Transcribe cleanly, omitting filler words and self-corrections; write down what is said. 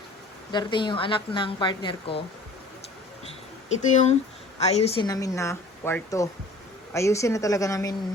Darating yung anak ng partner ko. Ito yung ayusin namin na kwarto. Ayusin na talaga namin.